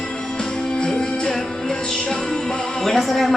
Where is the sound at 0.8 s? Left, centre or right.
Centre.